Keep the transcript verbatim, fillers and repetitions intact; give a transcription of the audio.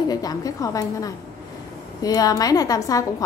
Cái chạm khắc hoa văn thế này. Thì máy này tầm size cũng khoảng.